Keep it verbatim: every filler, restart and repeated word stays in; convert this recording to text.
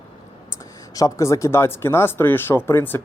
Шапкозакидацькі настрої, що в принципі.